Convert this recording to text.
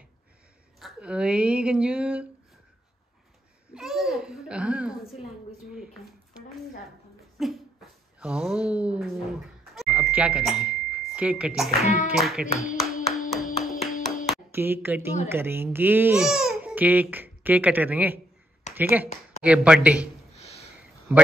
ओए गंजू, कौन सी लैंग्वेज में लिखा है, पढ़ा नहीं जा रहा। ओ अब क्या करेंगे? केक कटिंग करेंगे, cake cutting, cake cutting करेंगे, केक कट करेंगे, ठीक है। ये बर्थडे।